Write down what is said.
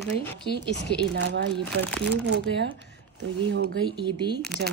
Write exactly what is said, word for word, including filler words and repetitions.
गई कि इसके अलावा ये परफ्यूम हो गया, तो ये हो गई ईदी।